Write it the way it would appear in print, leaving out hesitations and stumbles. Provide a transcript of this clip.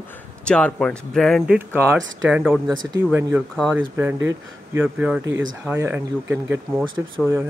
4 points. Branded cars stand out in the city. When your car is branded, your priority is higher and you can get more steps. So.